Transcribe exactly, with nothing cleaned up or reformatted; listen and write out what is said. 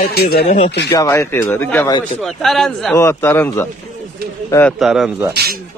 يقيضا قاع يقيضا قاع يقيضا. ترنزا. هو ترنزا، آه ترنزا.